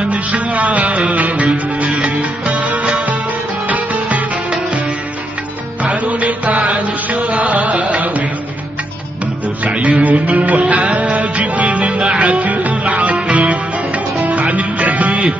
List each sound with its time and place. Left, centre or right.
0.0 s music: right
5.8 s music: right
9.7 s music: right